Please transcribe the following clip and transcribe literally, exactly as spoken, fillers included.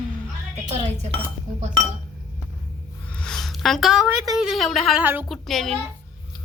ते करायचे आता उपासाला. आणि का होय तर एवढ्या हळूहळू कुटण्याने?